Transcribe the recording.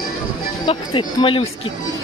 Ах ты, малюськи.